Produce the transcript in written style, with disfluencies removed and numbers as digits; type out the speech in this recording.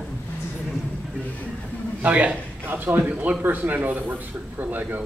Okay. I'll tell you, the only person I know that works for Lego.